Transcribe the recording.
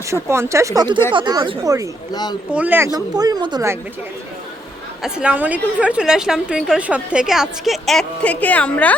150 কত থেকে কত বছর? পরি পরলে একদম পরির মতো লাগবে, ঠিক আছে। আসসালামু আলাইকুম স্যার, চলে আসলাম টুইঙ্কল শপ থেকে। আজকে এক থেকে আমরা